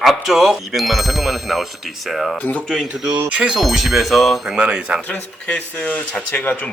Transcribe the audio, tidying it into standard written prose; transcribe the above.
앞쪽 200만원, 300만원씩 나올 수도 있어요. 등속 조인트도 최소 50에서 100만원 이상. 트랜스퍼 케이스 자체가 좀